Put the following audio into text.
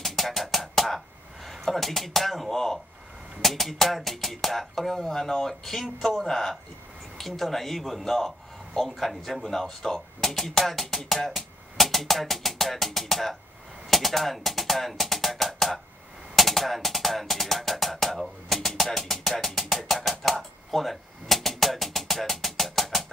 キタカタタ。このディキタンをディキタディキタ、これを均等なイーブンの音感に全部直すと、ディキタディキタディキタディキタディキタディキタンディキタンディキタカタディキタンディキタンディキタカタタディキタディキタディキタタカタ、こうなる。ディキタディキタディキタタカタ。